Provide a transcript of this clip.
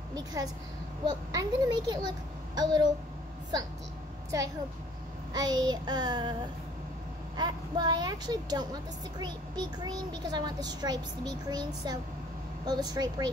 Because, well, I'm going to make it look a little funky. So I hope I actually don't want this to be green because I want the stripes to be green. So, well, the stripe right